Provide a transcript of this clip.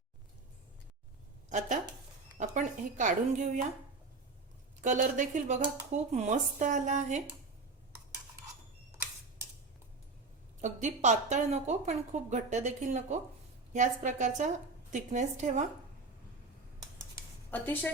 आता आपण हे काढून घेऊया. कलर देखील बघा खूप मस्त आला आहे. अगदी पातळ नको पण खूप घट्ट देखील नको, ह्याच प्रकारचा थिकनेस ठेवा. अतिशय.